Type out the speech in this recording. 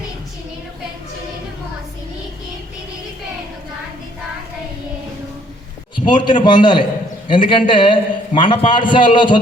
ఇచ్చి నిన్ను పెంచి నిన్ను మోసి నీ కీర్తి నిలిపేను గాంధీ తాతయ్యేను. స్ఫూర్తిని పొందాలి. ఎందుకంటే మన పాఠశాలలో.